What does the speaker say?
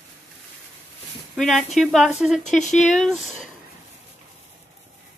We got two boxes of tissues.